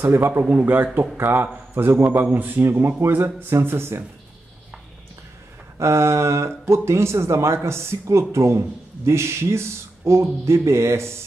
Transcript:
Levar para algum lugar, tocar, fazer alguma baguncinha, alguma coisa, 160. Potências da marca Cyclotron, DX ou DBS.